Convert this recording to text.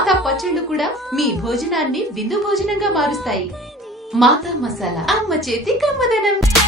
పచ్చళ్ళు కూడా మీ భోజనాన్ని విందు భోజనంగా మారుస్తాయి. మాతా మసాలా, అమ్మ చేతి కమ్మదనం.